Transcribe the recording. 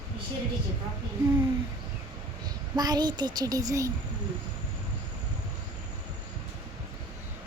शिर्डीची trophy. भारी आहे त्याची डिझाईन.